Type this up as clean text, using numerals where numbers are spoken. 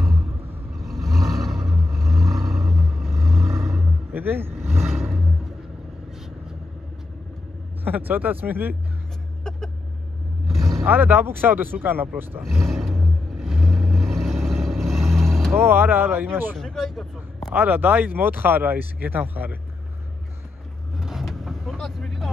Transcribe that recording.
მიდი. ცოტაც მიდი. არა, დაბუქსავდეს უკანა პროსტა. ხო, არა, იმაში. არა, მოთხარა ის გეთამხარე. ცოტაც მიდი და.